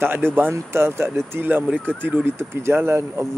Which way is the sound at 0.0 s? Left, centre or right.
Right.